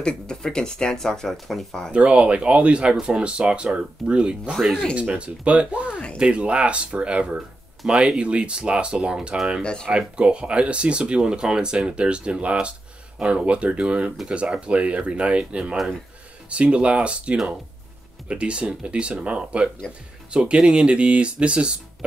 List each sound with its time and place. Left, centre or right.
0.0 s speech: left
1.3 s speech: centre
1.9 s speech: right
7.9 s speech: centre
8.2 s speech: right
9.6 s speech: left
9.9 s speech: right